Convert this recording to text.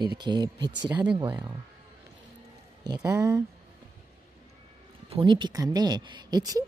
이렇게 배치를 하는 거예요. 얘가 보니피카인데 얘 진짜.